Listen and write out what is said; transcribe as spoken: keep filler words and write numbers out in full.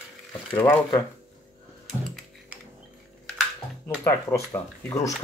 Открывалка. Ну так, просто игрушка.